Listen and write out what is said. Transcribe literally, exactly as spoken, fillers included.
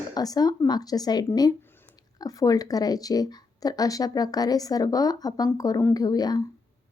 असं मागच्या साईडने फोल्ड करायचे. तर अशा प्रकारे सर्व आपण करून घेऊया.